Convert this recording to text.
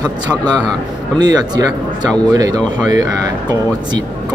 七七啦嚇。咁呢啲日子咧就會嚟到去過節。